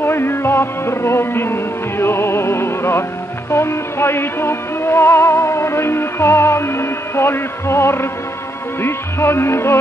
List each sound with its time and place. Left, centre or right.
0.0 s music: left